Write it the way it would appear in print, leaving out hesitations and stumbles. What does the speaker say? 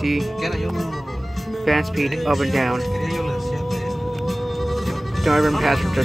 Fan speed up and down. Don't run password.